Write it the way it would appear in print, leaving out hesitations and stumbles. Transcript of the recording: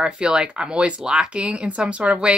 I feel like I'm always lacking in some sort of way.